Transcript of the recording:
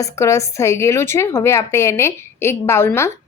Crush થઈ ગયેલું છે. હવે આપણે એને એક બાઉલમાં.